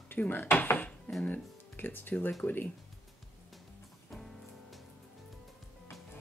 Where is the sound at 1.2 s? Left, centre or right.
Left.